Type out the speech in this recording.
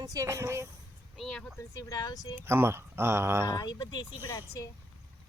છે વેલો એક અહીંયા હોતન સીવડા આવશે. આમાં હા. હા, એ બધી સીવડા છે.